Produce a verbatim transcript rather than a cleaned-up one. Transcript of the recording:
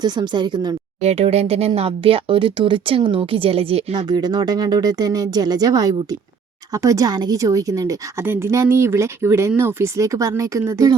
സംസാരിക്കുന്നുണ്ട്. കേട്ട ഉടൻ തന്നെ നവ്യ ഒരു തുറിച്ചങ്ങ് നോക്കി ജലജയെ. നവ്യയുടെ നോട്ടം കണ്ട ഉടനെ തന്നെ ജലജ വായ്പൂട്ടി. അപ്പോൾ ജാനകി ചോദിക്കുന്നുണ്ട്, അതെന്തിനാ നീ ഇവളെ ഇവിടെ നിന്ന് ഓഫീസിലേക്ക് പറഞ്ഞേക്കുന്നത്?